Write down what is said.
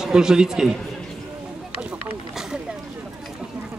Bolszewickiej.